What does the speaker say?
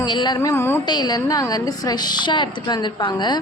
எல்லாருமே மூட்டையிலேருந்து அங்கேருந்து ஃப்ரெஷ்ஷாக எடுத்துகிட்டு வந்திருப்பாங்க.